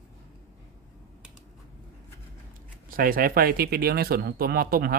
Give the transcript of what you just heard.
ใส่สายไฟที่ไปเลี้ยงในส่วนของตัวหม้อต้มครับ